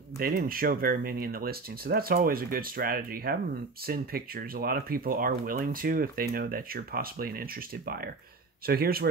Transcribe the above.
They didn't show very many in the listing, so that's always a good strategy. Have them send pictures. A lot of people are willing to if they know that you're possibly an interested buyer. So here's where